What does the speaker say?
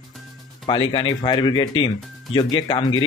પાલિકાની fire brigade team યોગ્ય કામગીરી.